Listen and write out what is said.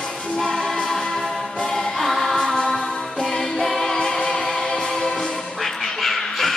Now that I can dance.